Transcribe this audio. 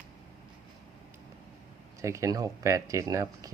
จะเขียน6 8 7นะครับ